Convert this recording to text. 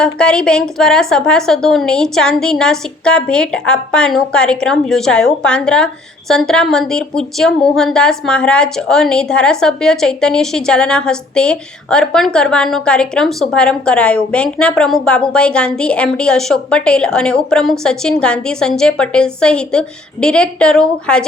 સહકારી બેંક દ્વારા સભાસદોને ચાંદીના સિક્કા ભેટ આપવાનો કાર્યક્રમ યોજાયો. પાદરા સંતરામ મંદિર પૂજ્ય મોહનદાસ મહારાજ અને ધારાસભ્ય ચૈતન્યસિંહ ઝાલાના હસ્તે અર્પણ કરવાનો કાર્યક્રમ શુભારંભ કરાયો. બેંકના પ્રમુખ બાબુભાઈ ગાંધી, એમડી અશોક પટેલ અને ઉપપ્રમુખ સચિન ગાંધી, સંજય પટેલ સહિત ડિરેક્ટરો હાજર.